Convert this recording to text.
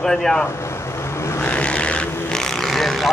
Jest.